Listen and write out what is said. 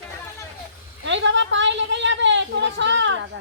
এই বাবা পায়ে লেগে যাবে, তোরা সর।